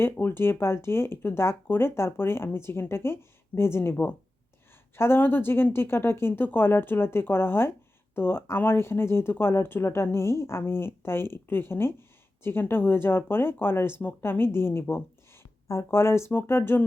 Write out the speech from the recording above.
উল্টিয়ে পাল্টিয়ে একটু দাগ করে তারপরে আমি চিকেনটাকে ভেজে নেব। সাধারণত চিকেন টিক্কাটা কিন্তু কয়লার চুলাতে করা হয়, তো আমার এখানে যেহেতু কয়লার চুলাটা নেই, আমি তাই একটু এখানে চিকেনটা হয়ে যাওয়ার পরে কয়লার স্মোকটা আমি দিয়ে নিব। আর কয়লার স্মোকটার জন্য